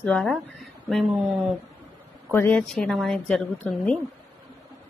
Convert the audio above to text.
ద్వారా మేము కొరియర్ చేయడం అనేది జరుగుతుంది.